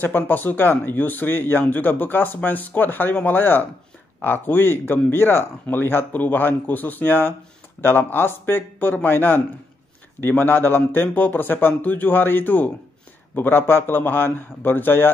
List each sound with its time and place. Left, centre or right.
0.0 s speech: left